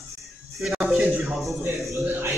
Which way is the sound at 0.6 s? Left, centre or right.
Centre.